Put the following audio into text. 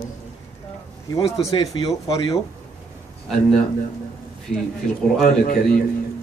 He wants to say for you أن في القرآن الكريم.